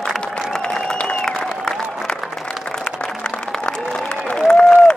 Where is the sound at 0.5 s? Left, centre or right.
Centre.